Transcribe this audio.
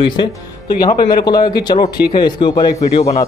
से। तो यहाँ पे मेरे को लगा कि चलो ठीक है, इसके ऊपर एक वीडियो बना।